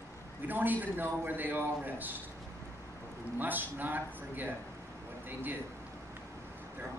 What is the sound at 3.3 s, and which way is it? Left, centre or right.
Speech, right.